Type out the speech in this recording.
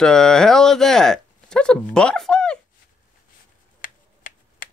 the hell is that? That's a butterfly?